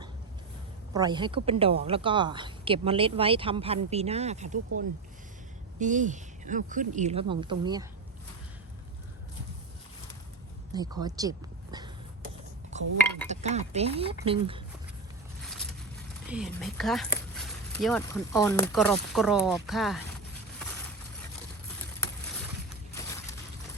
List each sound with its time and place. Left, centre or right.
0.9 s a woman's voice: centre
5.8 s a woman's voice: right
10.7 s speech: centre
12.7 s a woman's voice: right
15.4 s vehicle: centre
16.2 s speech: centre